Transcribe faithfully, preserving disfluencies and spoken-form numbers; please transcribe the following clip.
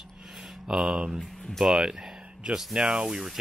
Um, but just now we were